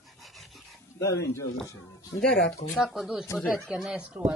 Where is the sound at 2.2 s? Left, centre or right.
Centre.